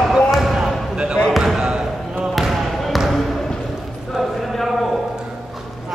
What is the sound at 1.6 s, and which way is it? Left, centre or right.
Basketball bounce, centre.